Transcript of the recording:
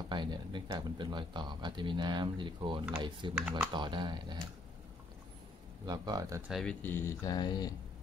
ไปเนี่ยเนื่องจากมันเป็นรอยต่ออาจจะมีน้ำซิลิโคนไหลซึมไปทางรอยต่อได้นะฮะ เราก็อาจจะใช้วิธีใช้